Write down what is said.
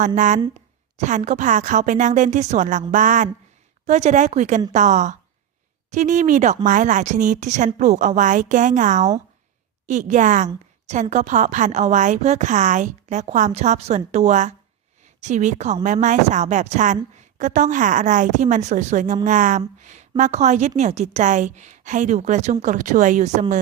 อนนั้น ฉันก็พาเขาไปนั่งเล่นที่สวนหลังบ้าน เพื่อจะได้คุยกันต่อ ที่นี่มีดอกไม้หลายชนิดที่ฉันปลูกเอาไว้แก้เหงา อีกอย่างฉันก็เพาะพันธุ์เอาไว้เพื่อขายและความชอบส่วนตัว ชีวิตของแม่ไม้สาวแบบฉันก็ต้องหาอะไรที่มันสวยๆงามๆมาคอยยึดเหนี่ยวจิตใจให้ดูกระชุ่มกระชวยอยู่เสมอ